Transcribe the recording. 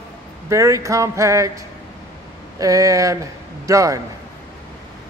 Very compact and done.